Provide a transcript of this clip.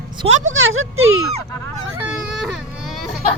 সোয়া পোকা সত্যি।